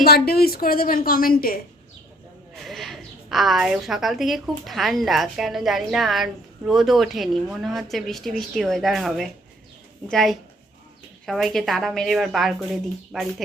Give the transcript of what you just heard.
Birthday wish করে দেবেন কমেন্টে। আর সকাল থেকে খুব ঠান্ডা, কেন জানি না, আর রোদও ওঠেনি, মনে হচ্ছে বৃষ্টি বৃষ্টি ওয়েদার হবে। যাই, সবাইকে তাড়া মেরে এবার বার করে দিই বাড়ি থেকে।